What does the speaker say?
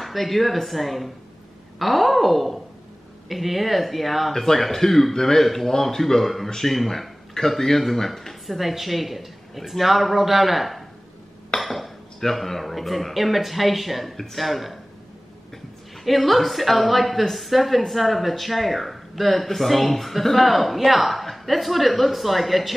They do have a seam. Oh, it is, yeah. It's like a tube. They made a long tube of it. The machine went, cut the ends and went. So they cheated. It's not a real donut. It's definitely not a real donut. It's an imitation donut. It looks like the stuff inside of a chair. The seats, the foam. Yeah, that's what it looks like. A chair.